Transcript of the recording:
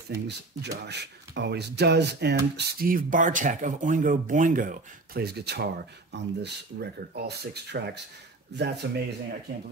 Things Josh always does. And Steve Bartek of Oingo Boingo plays guitar on this record, all 6 tracks. That's amazing. I can't believe